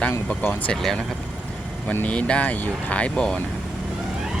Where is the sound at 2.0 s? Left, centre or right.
Centre.